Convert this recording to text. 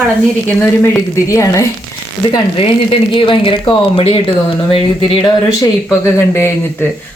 വളഞ്ഞിരിക്കുന്ന ഒരു മെഴുകുതിരിയാണ്. ഇത് കണ്ടു കഴിഞ്ഞിട്ട് എനിക്ക് ഭയങ്കര കോമഡി ആയിട്ട് തോന്നുന്നു, മെഴുകുതിരിയുടെ ഓരോ ഷേപ്പൊക്കെ കണ്ടു കഴിഞ്ഞിട്ട്.